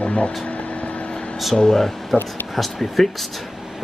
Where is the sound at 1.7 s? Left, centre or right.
Centre.